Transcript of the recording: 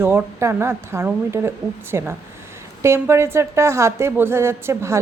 জ্বরটা না থার্মোমিটারে উঠছে না, টেম্পারেচারটা হাতে বোঝা যাচ্ছে।